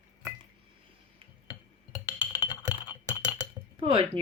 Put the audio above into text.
По одній.